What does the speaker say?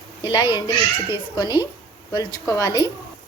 ఇలా ఎండుమిర్చి తీసుకొని ఒలుచుకోవాలి.